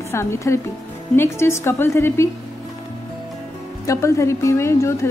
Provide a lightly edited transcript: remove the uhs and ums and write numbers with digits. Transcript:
Family therapy. Next is couple therapy. Couple therapy में जो